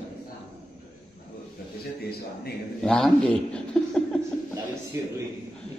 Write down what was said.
Dadosnya di Islami gitu. Lah nggih. Tapi sirri.